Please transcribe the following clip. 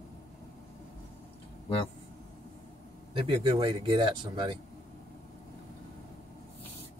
Well, it'd be a good way to get at somebody.